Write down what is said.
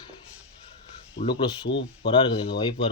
உள்ளுக்குள்ளே சூப்பராக இருக்குது. எங்கள் ஒய்ஃப்.